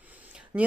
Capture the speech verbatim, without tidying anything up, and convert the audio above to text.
Не.